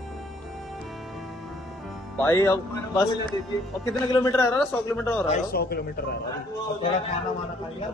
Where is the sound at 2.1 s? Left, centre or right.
Centre.